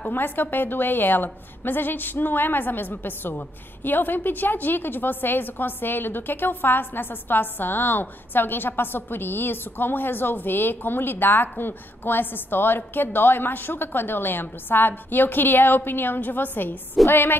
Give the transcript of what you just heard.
Por mais que eu perdoei ela, mas a gente não é mais a mesma pessoa. E eu venho pedir a dica de vocês, o conselho do que que eu faço nessa situação, se alguém já passou por isso, como resolver, como lidar com essa história, porque dói, machuca quando eu lembro, sabe? E eu queria a opinião de vocês. Oi,